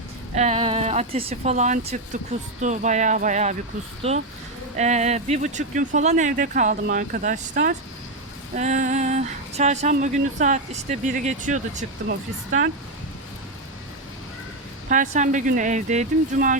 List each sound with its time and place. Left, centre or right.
0.3 s speech: centre
14.8 s speech: right